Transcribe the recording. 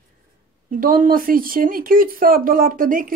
Donması için 2-3 saat dolapta bekliyor.